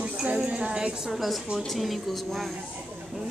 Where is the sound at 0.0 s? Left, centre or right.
Right.